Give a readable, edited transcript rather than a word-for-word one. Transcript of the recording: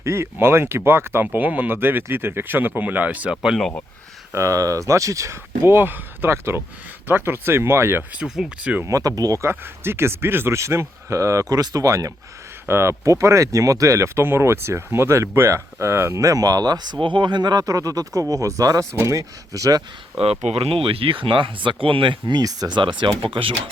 І маленький бак, там, по-моєму, на 9 літрів, якщо не помиляюся, пального. Значить, по трактору. Трактор цей має всю функцію мотоблока, тільки з більш зручним користуванням. Попередні моделі в тому році модель Б не мала свого генератора додаткового. Зараз вони вже повернули їх на законне місце. Зараз я вам покажу.